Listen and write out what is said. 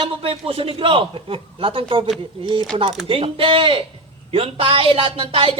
Mo pa yung Poso Negro? Lahat ng tubig, iipon natin dito. Hindi! Yung tae, lahat ng tae.